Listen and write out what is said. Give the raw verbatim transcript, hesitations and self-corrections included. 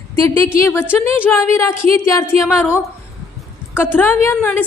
તે ટેકીએ વચનને જાળવી રાખી. ત્યારથી અમારો કથરાવિયા નાની.